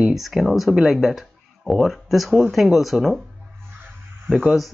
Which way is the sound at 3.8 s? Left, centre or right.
Right.